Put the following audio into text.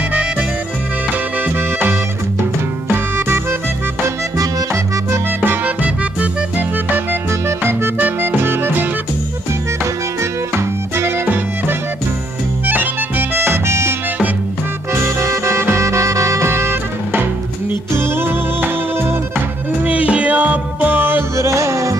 Ni tú ni yo podremos.